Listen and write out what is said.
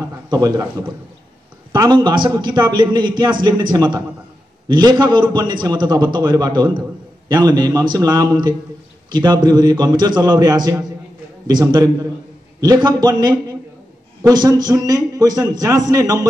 तपाईँले राख्नु पर्यो। तामाङ भाषाको किताब लेख्ने, इतिहास लेख्ने क्षमता, लेखकहरू बन्ने क्षमता त अब तपाईँहरूबाट हो नि त। य्हाङला म्हेमे मामसेम लामुङथे किताब ब्रिबरी, कम्प्युटर चलाबरी आसे भिसम तर लेखक बन्ने, क्वेसन चुन्ने, क्वेसन जाँच्ने नम्बर।